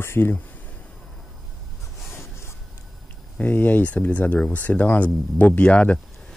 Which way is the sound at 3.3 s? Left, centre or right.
Left.